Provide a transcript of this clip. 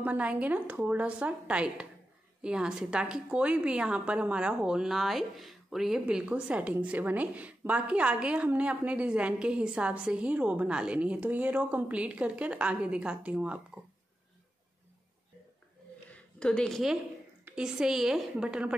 बनाएंगे ना थोड़ा सा टाइट यहाँ से, ताकि कोई भी यहाँ पर हमारा होल ना आए और ये बिल्कुल सेटिंग से बने। बाकी आगे हमने अपने डिज़ाइन के हिसाब से ही रो बना लेनी है। तो ये रो कंप्लीट कर कर आगे दिखाती हूँ आपको। तो देखिए इससे ये बटन।